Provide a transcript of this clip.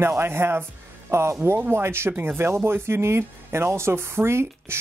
Now I have worldwide shipping available if you need, and also free